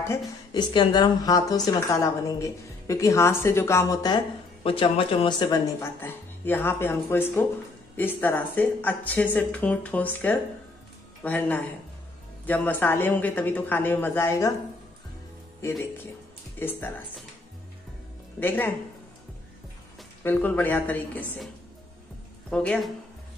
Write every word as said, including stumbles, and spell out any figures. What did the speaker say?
है। इसके अंदर हम हाथों से मसाला बनेंगे, क्योंकि हाथ से जो काम होता है वो चम्मच चम्मच से बन नहीं पाता है। यहाँ पे हमको इसको इस तरह से अच्छे से ठूंस ठूंस कर भरना है। जब मसाले होंगे तभी तो खाने में मजा आएगा। ये देखिए इस तरह से, देख रहे हैं, बिल्कुल बढ़िया तरीके से हो गया।